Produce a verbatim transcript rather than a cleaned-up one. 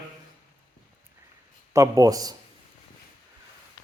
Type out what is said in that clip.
Та Бос.